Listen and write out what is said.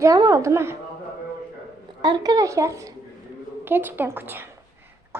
Kucağıma aldım ha. Arkadaşlar, gerçekten kucağım.